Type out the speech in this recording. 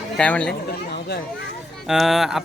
काय म्हणले?